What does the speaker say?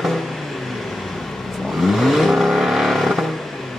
(no speech)